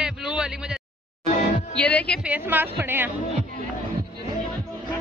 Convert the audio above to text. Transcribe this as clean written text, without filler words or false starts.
Blue वाली मुझे। ये देखिए फेस मास्क पड़े हैं।